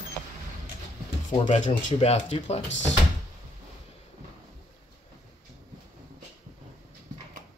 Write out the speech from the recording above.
4-bedroom, 2-bath duplex.